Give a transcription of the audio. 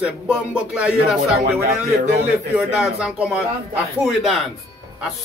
Say, bumboclaat, hear that song there. When dem left your dance and come a full dance. A